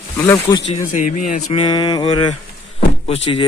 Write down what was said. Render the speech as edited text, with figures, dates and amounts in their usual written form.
मतलब कुछ चीज़ें सही भी हैं इसमें और कुछ चीज़ें।